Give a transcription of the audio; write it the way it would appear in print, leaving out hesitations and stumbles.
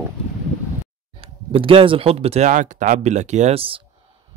بتجهز الحوض بتاعك، تعبي الأكياس.